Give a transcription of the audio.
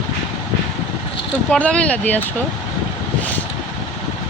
তো পর্দা মেলা দিয়ে আসো।